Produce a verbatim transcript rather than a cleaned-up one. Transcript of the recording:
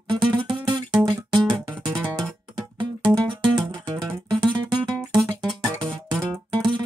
(no speech)